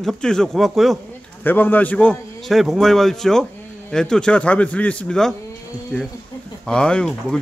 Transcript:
협조해서 고맙고요. 대박 나시고 새해 복 많이 받으십시오. 예, 또 제가 다음에 들리겠습니다. 예. 아유, 먹을.